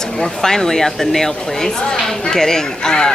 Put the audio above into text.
We're finally at the nail place getting